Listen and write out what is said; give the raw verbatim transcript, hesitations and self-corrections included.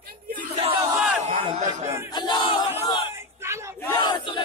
सुभान अल्लाह।